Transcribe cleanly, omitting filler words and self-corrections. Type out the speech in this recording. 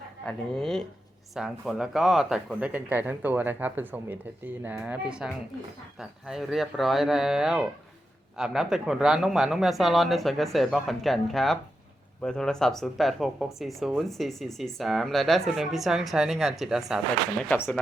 อันนี้สางขนแล้วก็ตัดขนด้วยกรรไกรทั้งตัวนะครับ เป็นทรงหมีเท็ดดี้นะ พี่ช่างตัดให้เรียบร้อยแล้ว อาบน้ำตัดขนร้านน้องหมาน้องแมวซาลอนในสวนเกษตรมอขอนแก่นครับ เบอร์โทรศัพท์ 0866404443 รายได้ส่วนหนึ่งพี่ช่างใช้ในงานจิตอาสาตัดขนให้กับสุนัข